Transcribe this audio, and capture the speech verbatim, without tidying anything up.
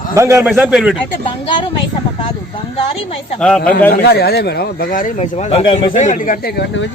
బంగారు మైసమ్మ పేరు పెట్టు. అయితే బంగారు మైసమ్మ కాదు, బంగారి మైసమ్మ. ఆ, బంగారు బంగారి అదే మేడం, బంగారి మైసమ్మ. బంగారు మైసమ్మ. కట్టే కట్టే.